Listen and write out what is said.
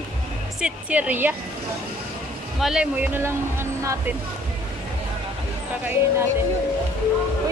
Saizeriya. Malay mo, yun na lang ano natin. Kakainin natin.